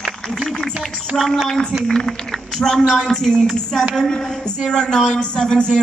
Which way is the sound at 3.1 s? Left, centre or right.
Centre.